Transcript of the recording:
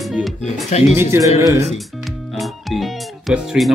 You Yeah, Chinese is very immediately learn easy. The first three.